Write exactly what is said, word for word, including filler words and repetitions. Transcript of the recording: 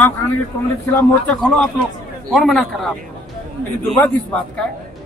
करने के कांग्रेस के खिलाफ मोर्चा खोलो आप लोग, कौन मना कर रहा है आपको? लेकिन दुर्भाग्य इस बात का है।